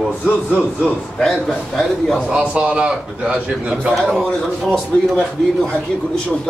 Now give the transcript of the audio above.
زوز زوز زوز. تعال تعال دي. بس اصالك بدي اجي من الكاميرا. تعالوا هون إذا أنتم واصلين وماخذين وحاكين كل شيء وانت.